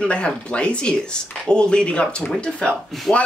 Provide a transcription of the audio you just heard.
They have Blaziers all leading up to Winterfell. Why?